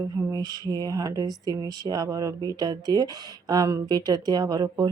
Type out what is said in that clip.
মিশিয়ে, হ্যান্ড দিয়ে মিশিয়ে আবারও বিটার দিয়ে আবারও।